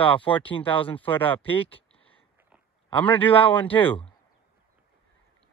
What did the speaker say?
14,000 foot peak. I'm gonna do that one too.